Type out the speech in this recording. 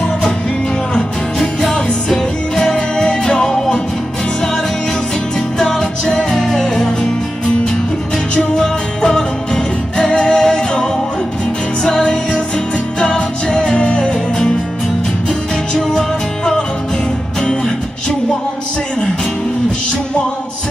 Over here, you got me saying, hey, yo, it's how to use the technology. Need you right in front of me, hey, yo, it's how to use the technology. Need you right in front of me. She wants it, she wants it.